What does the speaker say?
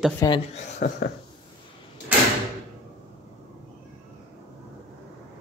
The fan.